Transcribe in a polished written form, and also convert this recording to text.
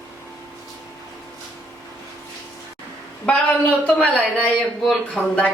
बाळांनो, तुम्हाला आहे ना एक बोल खाऊन.